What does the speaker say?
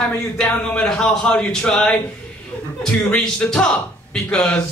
Hammer you down no matter how hard you try to reach the top, because.